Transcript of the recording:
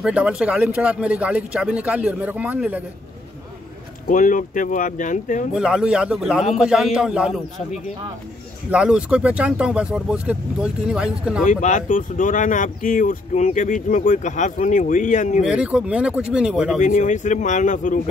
फिर डबल से गाड़ी में चढ़ा तो मेरी गाड़ी की चाबी निकाल ली और मेरे को मारने लगे। कौन लोग थे वो आप जानते हो? वो लालू यादव, लालू को जानता हूँ, लालू सभी के लालू उसको पहचानता हूँ बस, और वो उसके दो तीन भाई उसके नाम। कोई बात उस दौरान आपकी उनके बीच में कोई कहा सुनी हुई या नहीं? मेरी को मैंने कुछ भी नहीं बोला, कुछ भी नहीं हुई, सिर्फ मारना शुरू।